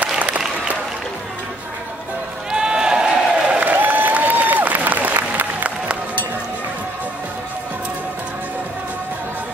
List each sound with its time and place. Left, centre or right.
0.0 s applause: right
2.5 s crowd: centre
3.5 s applause: right